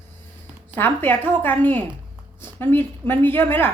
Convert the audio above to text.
38เท่ากันนี่ มันมีเยอะไหมล่ะ?